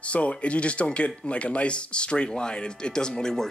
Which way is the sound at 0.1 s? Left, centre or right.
Left.